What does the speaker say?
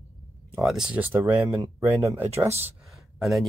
All right, this is just a random address, and then